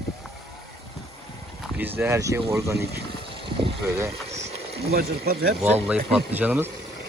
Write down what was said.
Bizde her şey organik. Böyle. Macır patlı hepsi. Vallahi patlıcanımız.